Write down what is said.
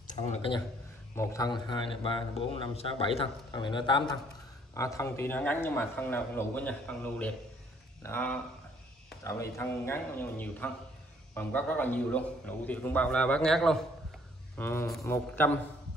Thân này cả nhà, một thân, hai này, ba, bốn, năm, sáu, bảy thân, thân này nó 8 thân. Thân thì nó ngắn nhưng mà thân nào cũng đủ cả nhà, thân lưu đẹp. Đó, chậu này thân ngắn nhưng mà nhiều thân, mầm gốc rất là nhiều luôn, nụ thì cũng bao la bát ngát luôn. 100.